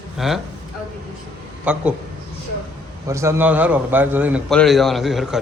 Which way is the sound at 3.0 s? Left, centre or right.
Centre.